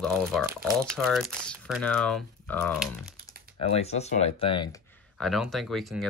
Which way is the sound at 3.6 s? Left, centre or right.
Centre.